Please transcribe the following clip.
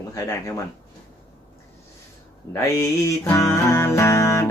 Có thể đàn theo mình. Đây ta la.